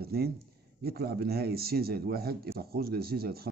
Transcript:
2، يطلع بنهاية س زائد 1 افتح قوس جذر س زائد 5.